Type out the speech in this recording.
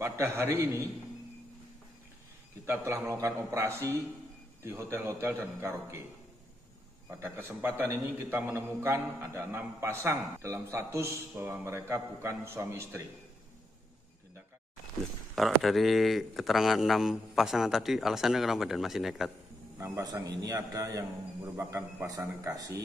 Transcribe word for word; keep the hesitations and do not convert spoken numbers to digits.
Pada hari ini kita telah melakukan operasi di hotel-hotel dan karaoke. Pada kesempatan ini kita menemukan ada enam pasang dalam status bahwa mereka bukan suami istri. Tindakan Kalau dari keterangan enam pasangan tadi, alasannya kenapa dan masih nekat? Enam pasang ini ada yang merupakan pasangan kekasih.